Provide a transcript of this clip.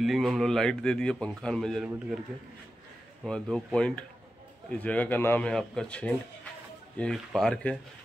Building में हम लोग लाइट दे दिए, पंखा मेजरमेंट करके वहाँ 2 पॉइंट। इस जगह का नाम है आपका छेंड, ये एक पार्क है।